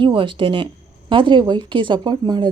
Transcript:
ನೀವು ಅಷ್ಟೇನೆ. ಆದರೆ ವೈಫ್ಗೆ ಸಪೋರ್ಟ್ ಮಾಡೋದು.